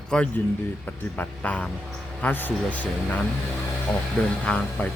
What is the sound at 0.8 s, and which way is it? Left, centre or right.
Speech, left.